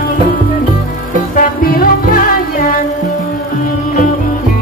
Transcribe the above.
Tapi lumayan.